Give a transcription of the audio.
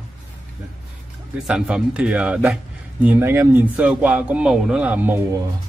Đây. Cái sản phẩm thì đây, nhìn anh em nhìn sơ qua có màu nó là màu.